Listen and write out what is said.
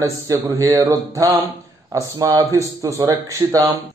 గృహే రుద్ధాం అస్మాభిస్తు సురక్షితాం.